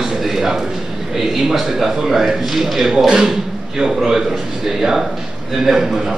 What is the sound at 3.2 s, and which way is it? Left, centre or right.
A man's voice, right.